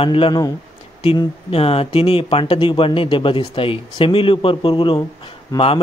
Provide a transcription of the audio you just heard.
పండ్లను తిని పంట దిగుబడిని దెబ్బతీస్తాయి. సెమీ లూపర్ పురుగులు మామిడి.